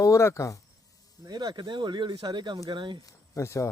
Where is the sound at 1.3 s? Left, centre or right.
Right.